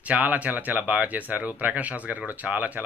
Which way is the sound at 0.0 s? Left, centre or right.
Right.